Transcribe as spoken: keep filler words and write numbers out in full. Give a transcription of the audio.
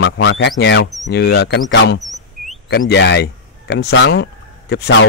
Mặt hoa khác nhau như cánh cong, cánh dài, cánh xoắn, chớp sâu.